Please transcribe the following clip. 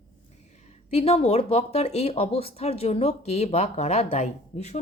3 নম্বর, বক্তার এই অবস্থার জন্য কে বা কারা দায়ী? ভীষণ।